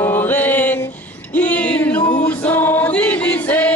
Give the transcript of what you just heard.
Ils nous ont divisés.